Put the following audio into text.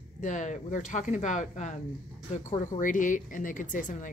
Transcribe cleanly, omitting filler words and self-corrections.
They're talking about the cortical radiate, and they could say something like,